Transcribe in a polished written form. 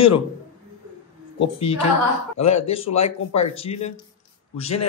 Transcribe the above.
Viram? Ficou pique, hein? Galera, deixa o like, compartilha. O general.